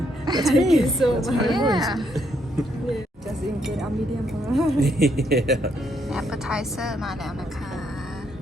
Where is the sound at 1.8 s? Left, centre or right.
Centre.